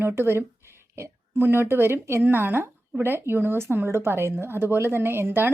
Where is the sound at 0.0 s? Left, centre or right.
Right.